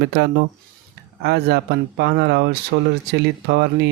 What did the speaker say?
मित्रांनो, आज आपण पाहणार आहोत सोलर चलित फवारणी.